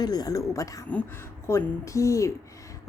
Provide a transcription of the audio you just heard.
เหลือหรืออุปถัมภ์คนที่